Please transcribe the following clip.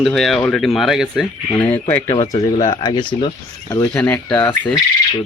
হয়ে অলরেডি মারা গেছে, মানে কয়েকটা বাচ্চা যেগুলো আগে ছিল, আর ওইখানে একটা আছে। তো।